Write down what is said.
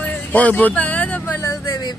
Yo estoy pagando por los de mi